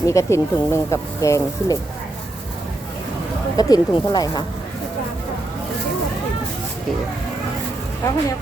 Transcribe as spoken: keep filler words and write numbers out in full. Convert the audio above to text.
มีกระถินถุงหนึ่งกับแกงขี้เหล็ก กระถินถุงเท่าไหร่คะ โอเค แล้วคนนี้